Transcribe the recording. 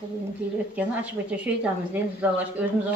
Yil o'tgan, shu bo'yicha shu yerdamiz endi Xudoga shukur, o'zimiz.